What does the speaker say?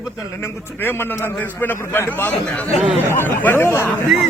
నేను కూర్చుంటే ఏమన్నా నన్ను తెలిసిపోయినప్పుడు బండి బాగుంది, బండి బాగుంది.